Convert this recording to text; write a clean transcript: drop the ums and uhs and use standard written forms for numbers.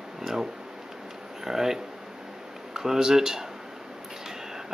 Nope. Alright, close it.